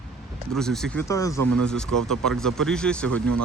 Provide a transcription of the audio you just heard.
Друзі, всіх вітаю! З вами на зв'язку Автопарк Запоріжжя. Сьогодні у нас